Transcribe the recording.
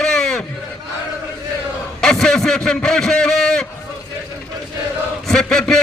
Association പ്രതിഷേധം. Secretary.